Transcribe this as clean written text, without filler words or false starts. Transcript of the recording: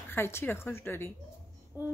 خی چی را خوش داری؟